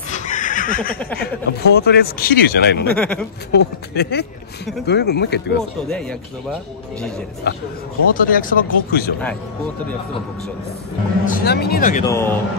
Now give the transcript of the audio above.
ボートレース桐生じゃないのね。ボートでどういうこと？もう一回言ってください。ボートで焼きそば GJ です。あ、ボートで焼きそば極上。はい、ボートで焼きそば極上です。ちなみにだけど、